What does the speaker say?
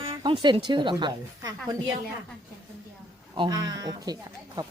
ต้องเซ็นชื่อเหรอคะ ค่ะ คนเดียวค่ะ อ๋อ โอเคค่ะขอบ